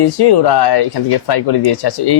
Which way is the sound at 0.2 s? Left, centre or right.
Left.